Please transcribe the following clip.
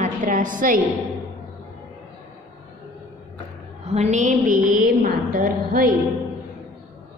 માત્રા સઈ, હને બે માતર હઈ.